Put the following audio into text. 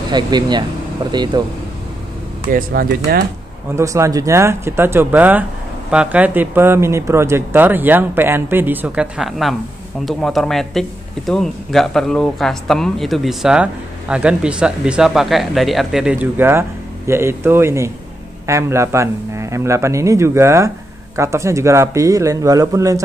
High beamnya seperti itu. Oke, selanjutnya, untuk selanjutnya kita coba pakai tipe mini projector yang PNP di soket H6. Untuk motor matic itu nggak perlu custom, itu bisa agan bisa pakai dari RTD juga, yaitu ini M8. Nah, M8 ini juga cutoffnya juga rapi, walaupun lensa.